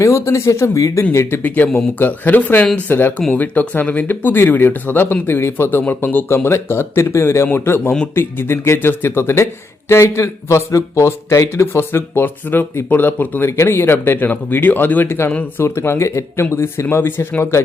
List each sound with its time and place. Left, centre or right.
0.0 s speech: left
1.4 s speech: left